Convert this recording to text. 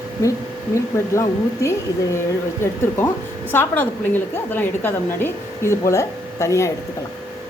Milk மெட்லாம் ஊற்றி இது எடுத்திருக்கோம். சாப்பிடாத பிள்ளைங்களுக்கு அதெல்லாம் எடுக்காத முன்னாடி இது போல் தனியாக எடுத்துக்கலாம்.